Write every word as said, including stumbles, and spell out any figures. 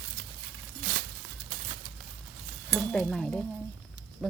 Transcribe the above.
เบิ่งไต่ใหม่เด้อ